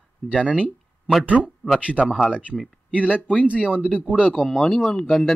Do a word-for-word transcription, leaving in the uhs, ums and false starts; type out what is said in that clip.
ஜனனி மற்றும் ரக்ஷிதா மகாலட்சுமி. இதில் குயின்சியை வந்துட்டு கூட இருக்கும் மணிவன் கண்டன்.